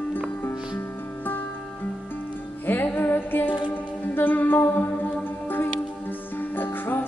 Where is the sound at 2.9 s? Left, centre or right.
Left.